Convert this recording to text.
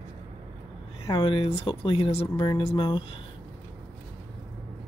how it is. Hopefully he doesn't burn his mouth.